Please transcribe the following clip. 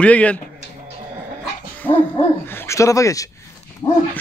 Buraya gel. Şu tarafa geç.